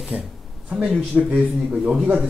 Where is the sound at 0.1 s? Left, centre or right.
Right.